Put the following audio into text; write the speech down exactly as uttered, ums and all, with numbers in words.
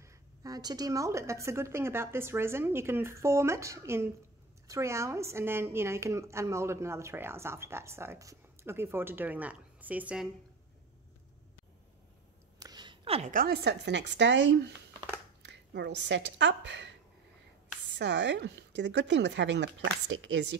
uh, to demold it. That's the good thing about this resin. You can form it in three hours and then, you know, you can unmold it another three hours after that. So looking forward to doing that. See you soon. Righto guys, so it's the next day. We're all set up. So the good thing with having the plastic is you